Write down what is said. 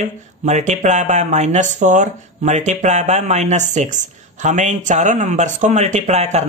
Multiply by -4 multiply by -6। हमें इन चारों numbers को मल्टीप्लाई करना।